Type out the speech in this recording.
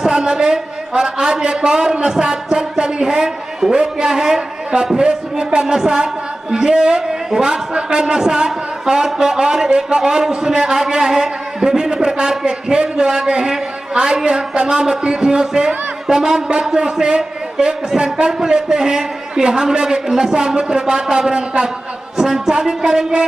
नशा न ले। और आज एक और नशा चली है, वो क्या है? का फेसबुक का नशा, ये व्हाट्सएप का नशा, और तो और एक और उसमें आ गया है विभिन्न प्रकार के खेल जो आ गए हैं। आइए हम तमाम अतिथियों से, तमाम बच्चों से एक संकल्प लेते हैं कि हम लोग एक नशा मुक्त वातावरण का संचालित करेंगे।